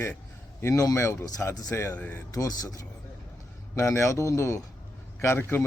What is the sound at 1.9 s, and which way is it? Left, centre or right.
Speech, centre.